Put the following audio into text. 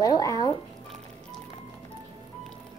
Little out.